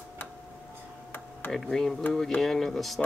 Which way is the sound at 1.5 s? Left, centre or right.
Centre.